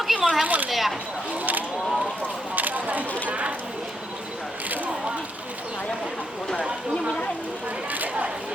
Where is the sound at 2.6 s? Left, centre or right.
Right.